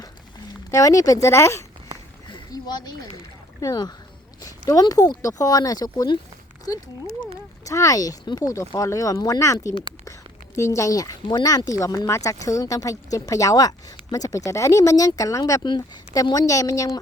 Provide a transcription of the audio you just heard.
แต่ว่านี่เป๋นจะใด กี่วันเองอะนี่ เออ เดี๋ยววันพูกตั๋วผ่อเน่อโชกุน ขึ้นถึงนู่นแล้ว ใช่ วันพูกตั๋วผ่อเลยว่ามวลน้ำตี้ใหญ่ๆ อะ มวลน้ำตี้ว่ามันมาจากเทิงตางพะเยาอะ มันจะเป๋นจะใด อันนี้มันยังก่ำลังแบบ แต่มวลใหญ่มันยัง